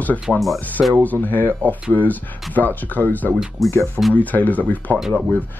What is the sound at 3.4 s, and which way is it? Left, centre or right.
Speech, centre.